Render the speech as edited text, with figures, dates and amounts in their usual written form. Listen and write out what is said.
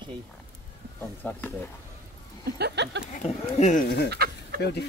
Fantastic. Feel